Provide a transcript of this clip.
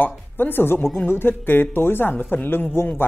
Vẫn sử dụng một ngôn ngữ thiết kế tối giản với phần lưng vuông vắn.